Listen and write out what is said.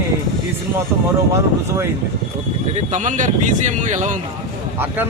ఈ సినిమాతో మరోమారు రుజువైంది. ఓకే, అయితే తమన్ గారి బీజిఎం ఎలా ఉంది? అక్కడ.